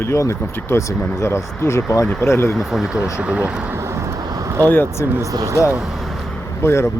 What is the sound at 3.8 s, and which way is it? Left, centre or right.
Vehicle, right.